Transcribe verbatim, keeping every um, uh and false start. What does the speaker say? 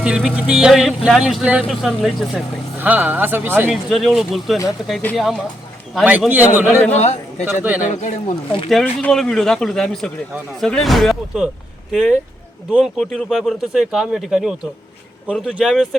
बी किती plan estimate sir नाहीच आहे साहेब काही. हा, असा विषय. आम्ही जर एवढं बोलतोय ना, तर काहीतरी आम आम्ही पण माहिती आहे म्हणून ना. करतोय ना. आणि त्यावेळेस तुम्हाला व्हिडिओ दाखवले होते आम्ही सगळे सगळे व्हिडिओ होतं ते दोन कोटी रुपयापर्यंतचं हे काम या ठिकाणी होतं, परंतु ज्यावेळेस ते